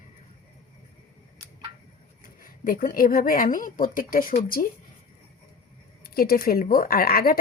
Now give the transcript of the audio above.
দেখুন, এভাবে আমি প্রত্যেকটা সবজি কেটে ফেলবো। আর আগাটা